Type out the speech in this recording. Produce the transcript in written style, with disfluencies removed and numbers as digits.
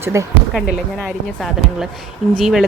ദേ കണ്ടില്ലേ ഞാൻ അരിഞ്ഞ സാധനങ്ങൾ, ഇഞ്ചി,